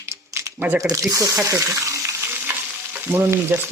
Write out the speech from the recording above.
माझ्याकडे फिकं खाते ते, म्हणून मी जास्त.